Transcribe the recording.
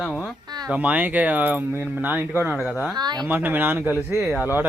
ఇంకా మా ఆయనకి మీ నాన్న ఇంటికాడ ఉన్నాడు కదా, ఎమ్మంటే మీ నాన్న కలిసి ఆ లోట.